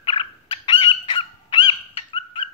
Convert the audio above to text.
(no speech)